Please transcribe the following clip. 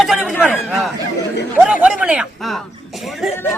சொல்லி பிடிச்சு பாரு. ஒரே கொடி மண்டையா.